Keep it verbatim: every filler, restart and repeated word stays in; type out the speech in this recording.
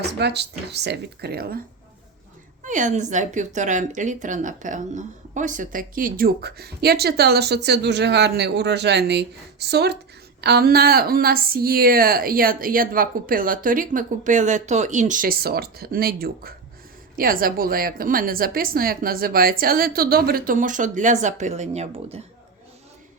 Ось, бачите, все відкрила. Ну, я не знаю, півтора літра, напевно. Ось отакий дюк. Я читала, що це дуже гарний урожайний сорт. А в на, у нас є, я, я два купила торік, ми купили то інший сорт, не дюк. Я забула, як у мене записано, як називається, але то добре, тому що для запилення буде.